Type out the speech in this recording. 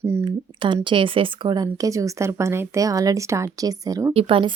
తను చేసేసుకోవడానికే చూస్తారు పని అయితే. ఆల్రెడీ స్టార్ట్ చేశారు. ఈ పని.